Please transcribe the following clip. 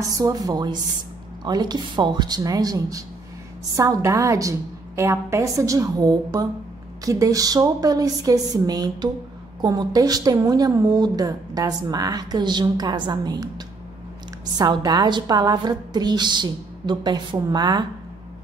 Sua voz. Olha que forte, né, gente? Saudade é a peça de roupa que deixou pelo esquecimento como testemunha muda das marcas de um casamento. Saudade, palavra triste do perfumar.